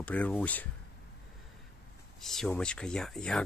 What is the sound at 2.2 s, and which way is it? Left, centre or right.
Speech, centre.